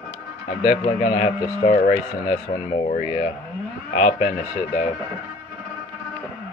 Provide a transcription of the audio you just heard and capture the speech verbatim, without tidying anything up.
I'm definitely gonna have to start racing this one more, yeah. I'll finish it though.